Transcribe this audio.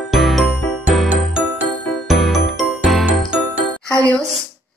Hi viewers.